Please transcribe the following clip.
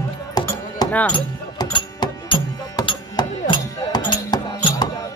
அண்ணா.